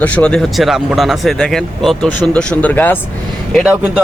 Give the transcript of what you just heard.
আদর্শবাদী হচ্ছে রামবুটান আছে। দেখেন কত সুন্দর সুন্দর গাছ, এটাও কিন্তু।